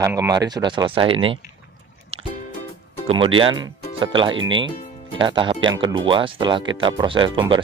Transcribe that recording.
Kemarin sudah selesai ini. Kemudian setelah ini ya, tahap yang kedua setelah kita proses pembersihan.